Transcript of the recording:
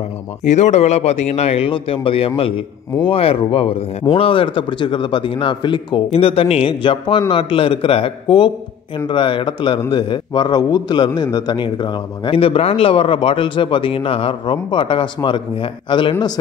இதோட விலை பார்த்தீங்கன்னா 750 ml 3000 ரூபாய் வருதுங்க. மூணாவது இடத்த பிடிச்சிருக்கிறது பார்த்தீங்கன்னா பிலிகோ. இந்த தண்ணி ஜப்பான் நாட்டில் இருக்கிற கோப் என்ற இடத்துல இருந்து வர்ற ஊத்துல இருந்து இந்த தண்ணி எடுக்கிறாங்களாமாங்க. இந்த பிராண்டில் வர்ற பாட்டில்ஸே பார்த்தீங்கன்னா ரொம்ப அட்டகாசமாக இருக்குங்க. அதில் என்ன